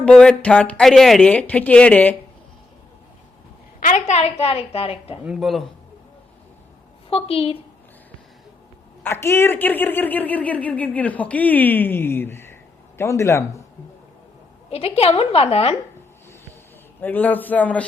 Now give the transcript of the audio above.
বউয়ের ঠাট আড়ে আড়ে ঠেটে এড়ে। আরেকটা আরেকটা আরেকটা আরেকটা। বলো। ফকির। আকির কির কির কির কির কির কির কির কির কির ফকির। কেমন দিলাম? এটা কেমন বানান? এগুলো হচ্ছে আমরা।